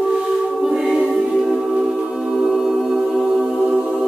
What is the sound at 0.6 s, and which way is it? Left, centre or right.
A capella, centre.